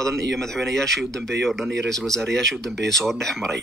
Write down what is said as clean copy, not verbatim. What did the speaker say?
Badan iyo madaxweynayaashii u dambeeyey oo dhan iyo ra-iisul wasaareyaashii u dambeeyey soo dhex maray.